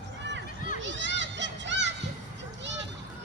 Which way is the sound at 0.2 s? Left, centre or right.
Right.